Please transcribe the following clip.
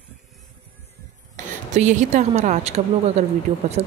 तो यही था हमारा आज का ब्लॉग। अगर वीडियो पसंद